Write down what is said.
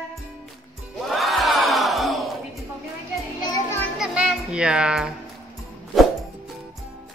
Wow. Halo teman-teman. Iya.